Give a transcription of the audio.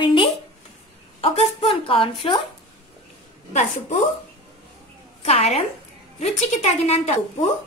పిండి, 1 spoon corn flour, పసుపు, కారం, రుచికి తగినంత ఉప్పు.